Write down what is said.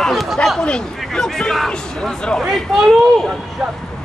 Daj po linii. Ej, polu!